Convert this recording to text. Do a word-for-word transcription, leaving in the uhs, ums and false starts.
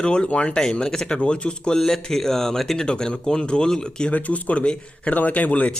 Role one time, মানে একটা role choose করলে মানে তিনটে টোকেন। এবার কোন রোল কীভাবে চুজ করবে সেটা তোমাদেরকে আমি বলে দিচ্ছি।